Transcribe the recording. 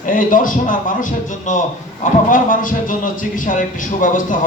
এই দর্শনার মানুষের জন্য, আপামার মানুষের জন্য চিকিৎসার একটি সুব্যবস্থা।